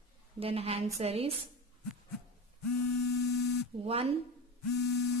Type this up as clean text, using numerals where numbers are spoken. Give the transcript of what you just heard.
Then answer is 1.